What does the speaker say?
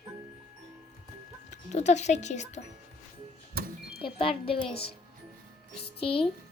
Тут все чисто. Тепер дивись. Стій.